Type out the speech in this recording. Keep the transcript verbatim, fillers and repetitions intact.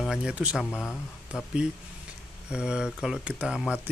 Itu sama, tapi eh, kalau kita amati.